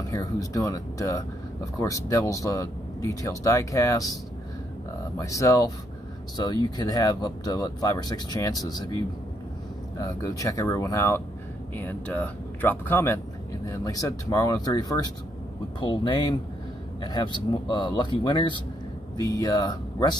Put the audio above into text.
Here who's doing it. Of course, Devil's Details Diecast, myself. So you could have up to what, 5 or 6 chances if you go check everyone out and drop a comment. And then, like I said, tomorrow on the 31st, we pull name and have some lucky winners. The rest